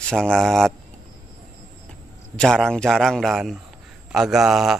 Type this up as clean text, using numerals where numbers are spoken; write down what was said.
Sangat jarang-jarang dan agak.